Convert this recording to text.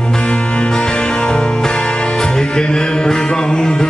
Taking every wrongdoing.